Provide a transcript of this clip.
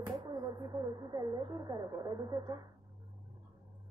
Becuri vor fi folosite LED-uri care vor reduce costul.